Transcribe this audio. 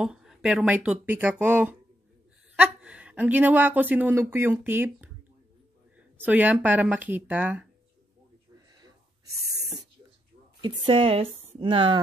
Pero may toothpick ako. Ang ginawa ko, sinunog ko yung tip. So, yan, para makita. It says na